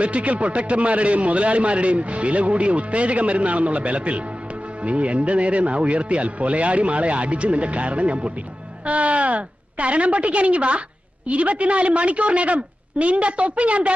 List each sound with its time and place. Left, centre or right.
0.0 s a man's voice: right